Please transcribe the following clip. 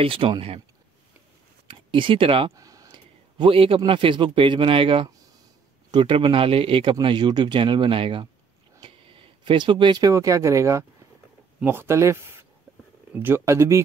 Milestone है। इसी तरह वो एक अपना फेसबुक पेज बनाएगा, ट्विटर बना ले, एक अपना यूट्यूब चैनल बनाएगा। फेसबुक पेज पे वो क्या करेगा, मुख्तलिफ जो अदबी।